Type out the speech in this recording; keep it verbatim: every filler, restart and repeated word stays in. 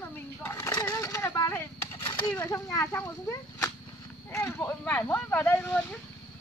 Mà mình gọi thế hay là bà lại đi vào trong nhà xong rồi không biết. Thế em vội mải mốt vào đây luôn chứ.